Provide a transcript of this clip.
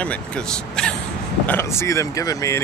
Because I don't see them giving me any.